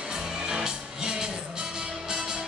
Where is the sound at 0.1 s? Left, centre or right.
Centre.